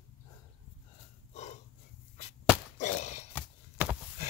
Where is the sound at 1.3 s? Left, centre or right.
Centre.